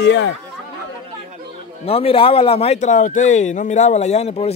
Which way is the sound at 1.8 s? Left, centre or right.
Left.